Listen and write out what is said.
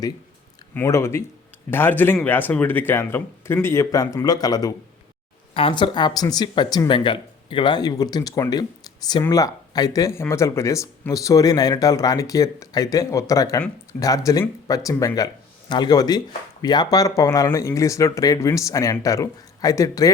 మూడవది, డార్జిలింగ్ వేసవి విడిది కేంద్రం క్రింది ఏ ప్రాంతంలో కలదు? Answer option C పశ్చిమ బెంగాల్. ఇక్కడ ఇవి గుర్తుంచుకోండి. సిమ్లా అయితే హిమాచల్ ప్రదేశ్, ముస్సోరి, నైనిటాల్, రాణిఖేత్ అయితే ఉత్తరాఖండ్, డార్జిలింగ్ పశ్చిమ బెంగాల్. నాలుగవది, వ్యాపార పవనాలను ఇంగ్లీష్లో ట్రేడ్ విండ్స్ అని అంటారు. అయితే ట్రేడ్